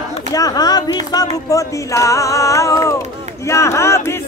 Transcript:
यहाँ भी सबको दिलाओ, यहाँ भी।